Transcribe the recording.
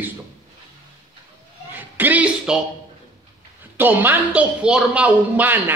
Cristo, tomando forma humana.